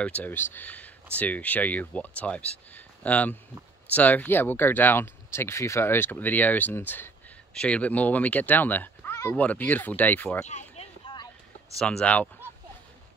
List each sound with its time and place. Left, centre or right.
0.0 s speech: centre
10.8 s a sound: centre
11.8 s speech: centre